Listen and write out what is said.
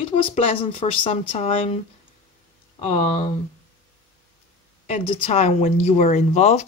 It was pleasant for some time, at the time when you were involved.